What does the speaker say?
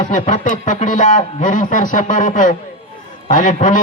प्रत्येक पकडीला गिरी सर 100 रुपये आणि ठुले.